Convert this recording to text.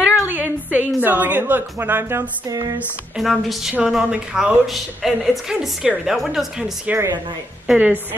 Literally insane though. So look, when I'm downstairs and I'm just chilling on the couch, and it's kind of scary. That window's kind of scary at night. It is scary.